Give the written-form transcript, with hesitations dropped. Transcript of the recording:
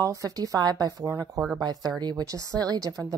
55 by 4 1/4 by 30, which is slightly different than